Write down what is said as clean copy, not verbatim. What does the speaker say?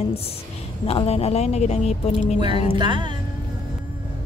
Na-align-align na gid ang ngipon ni Minan. We're done.